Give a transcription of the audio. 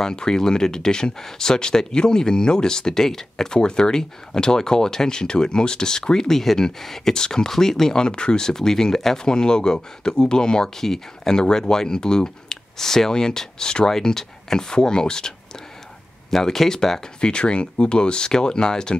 Grand Prix limited edition, such that you don't even notice the date at 4:30 until I call attention to it. Most discreetly hidden, it's completely unobtrusive, leaving the F1 logo, the Hublot marquee, and the red, white, and blue salient, strident, and foremost. Now the case back, featuring Hublot's skeletonized and